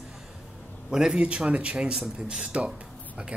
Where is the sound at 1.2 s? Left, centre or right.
Right.